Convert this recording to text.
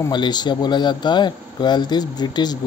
Malaysia बोला जाता है। 12th is British.